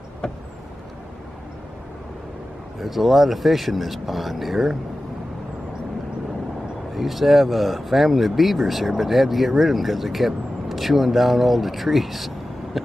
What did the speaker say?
There's a lot of fish in this pond here. They used to have a family of beavers here, but they had to get rid of them because they kept chewing down all the trees.